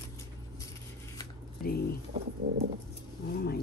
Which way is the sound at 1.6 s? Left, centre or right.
Left.